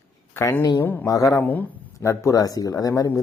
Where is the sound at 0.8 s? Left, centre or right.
Left.